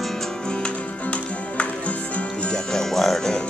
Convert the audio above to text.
You got that wired up.